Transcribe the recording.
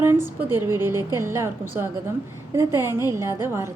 Friends, പുതിയൊരു വീഡിയോയിലേക്ക് എല്ലാവർക്കും സ്വാഗതം. ഇന്ന് തേങ്ങ ഇല്ലാതെ.